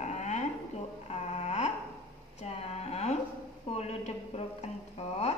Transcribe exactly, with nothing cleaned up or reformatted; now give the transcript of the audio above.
Go up, down, follow the broken dot.